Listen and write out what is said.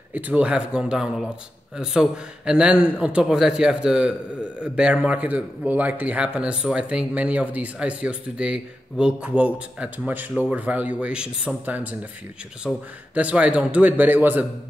It will have gone down a lot. And then on top of that, you have the bear market that will likely happen. And so I think many of these ICOs today will quote at much lower valuations sometimes in the future. So that's why I don't do it. But it was a